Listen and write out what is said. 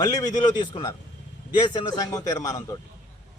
మళ్ళీ విధిలో తీసుకున్నారు ఇదే చిన్న సంఘం తీర్మానంతో.